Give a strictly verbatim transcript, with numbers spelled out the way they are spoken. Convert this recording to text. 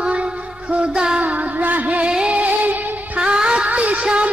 খোদার রাহে থাকতে।